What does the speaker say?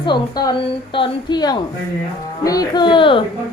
ส่งตอนเที่ยง นี่คือ